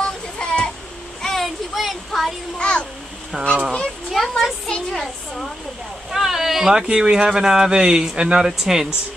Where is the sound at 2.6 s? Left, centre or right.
Left.